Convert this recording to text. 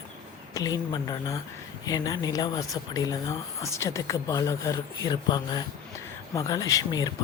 Clean பண்ணுறேன்னா, ஏன்னா நிலவாசப்படியில் தான் அஷ்டதிக்கு பாலகர் இருப்பாங்க, மகாலட்சுமி இருப்பாங்க.